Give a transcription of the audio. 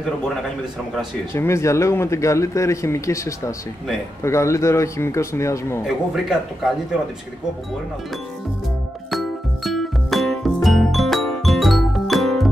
Μπορεί να κάνει με τις θερμοκρασίες. Και εμείς διαλέγουμε την καλύτερη χημική σύσταση. Ναι. Το καλύτερο χημικό συνδυασμό. Εγώ βρήκα το καλύτερο αντιψυκτικό που μπορεί να δουλέψει.